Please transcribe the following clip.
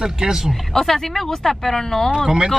El queso. O sea, sí me gusta, pero no. Comenten.